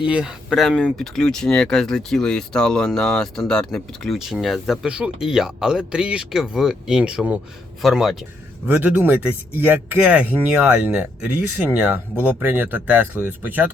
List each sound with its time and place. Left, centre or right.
0.0 s speech: centre
0.8 s speech: centre
4.2 s speech: centre
4.9 s speech: centre
5.2 s speech: centre
8.6 s speech: right
10.0 s speech: right